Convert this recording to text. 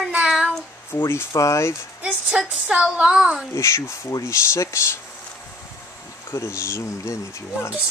Now. 45. This took so long. Issue 46. You could have zoomed in if you wanted.